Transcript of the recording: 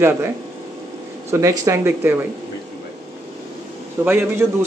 जाता है। So next tank देखते हैं भाई। बिल्कुल भाई। तो भाई अभी जो दूसरा।